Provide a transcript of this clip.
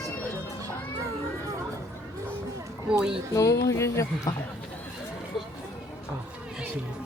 もういい。 너무 맛있겠다.